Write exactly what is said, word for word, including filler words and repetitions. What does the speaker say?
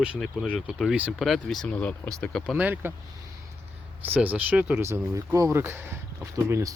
Повишений, понижений, тобто вісім вперед, вісім назад. Ось така панелька. Все зашито, резиновий коврик, автомобільний.